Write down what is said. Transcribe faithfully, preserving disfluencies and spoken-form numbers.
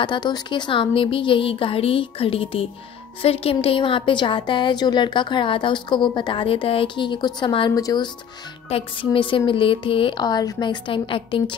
था तो उसके सामने भी यही गाड़ी खड़ी थी। फिर किम टेही वहाँ पे जाता है, जो लड़का खड़ा था उसको वो बता देता है कि ये कुछ सामान मुझे उस टैक्सी में से मिले थे और मैं इस टाइम एक्टिंग।